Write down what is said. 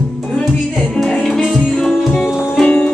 Me olvidé la ilusión.